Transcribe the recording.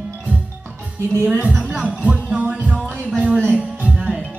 กินดีไหม สำหรับคนนอนน้อยไบโอเล็ก ใช่